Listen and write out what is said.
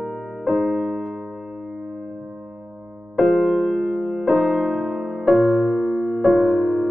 (no speech)